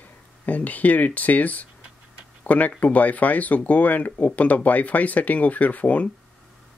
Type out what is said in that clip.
And here it says connect to Wi-Fi. So go and open the Wi-Fi setting of your phone.